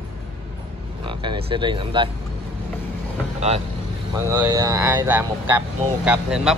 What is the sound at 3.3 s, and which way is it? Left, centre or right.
Speech, centre.